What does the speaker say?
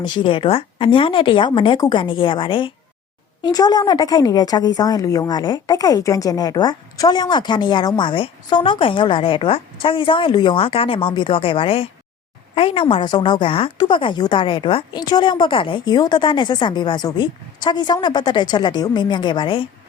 မရှိတဲ့အတွက်အများနဲ့တယောက်မနှဲခုခံနေခဲ့ရပါတယ်။အင်ချောလျောင်းနဲ့တိုက်ခိုက်နေတဲ့ချာကီဆောင်ရဲ့လူယုံကလည်းတိုက်ခိုက်ရေးကျွမ်းကျင်တဲ့အတွက်ချောလျောင်းကခံနေရတော့မှာပဲစုံတော့ကန်ရောက်လာတဲ့အတွက်ချာကီဆောင်ရဲ့လူယုံကကားနဲ့မောင်းပြေးသွားခဲ့ပါတယ်။အဲဒီနောက်မှာတော့စုံတော့ကန်ဟာသူ့ဘက်ကရိုးသားတဲ့အတွက်အင်ချောလျောင်းဘက်ကလည်းရိုးရိုးသားသားနဲ့ဆက်ဆံပေးပါဆိုပြီးချာကီဆောင်နဲ့ပတ်သက်တဲ့ချက်လက်တွေကိုမေးမြန်းခဲ့ပါတယ်။